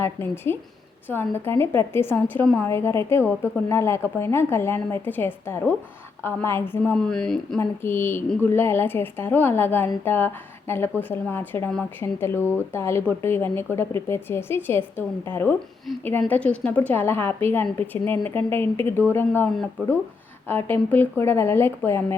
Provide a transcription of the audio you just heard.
నాటి నుంచి. సో అందుకని ప్రతి సంవత్సరం మావయ్య గారు అయితే ఓపిక ఉన్నా లేకపోయినా కళ్యాణం అయితే చేస్తారు. మ్యాక్సిమం మనకి గుళ్ళో ఎలా చేస్తారో అలాగా అంతా నల్లపూసలు మార్చడం, అక్షంతలు, తాళిబొట్టు ఇవన్నీ కూడా ప్రిపేర్ చేసి చేస్తూ ఉంటారు. ఇదంతా చూసినప్పుడు చాలా హ్యాపీగా అనిపించింది. ఎందుకంటే ఇంటికి దూరంగా ఉన్నప్పుడు టెంపుల్కి కూడా వెళ్ళలేకపోయాం మేము.